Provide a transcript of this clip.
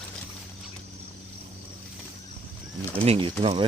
นี่ก็นิ่งอีกพี่น้องเอ้ย